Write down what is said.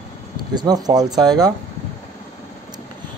इसमें फॉल्स आएगा।